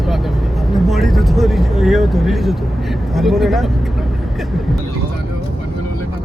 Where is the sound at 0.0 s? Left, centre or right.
Centre.